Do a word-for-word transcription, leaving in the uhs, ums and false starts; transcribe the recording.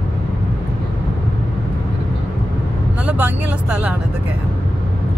നല്ല ഭംഗിയുള്ള സ്ഥലമാണ് ഇതൊക്കെ.